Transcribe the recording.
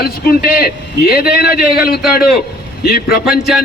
తలుచుకుంటే ఏదైనా చేయగలుగుతాడు. ఈ ప్రపంచాన్ని.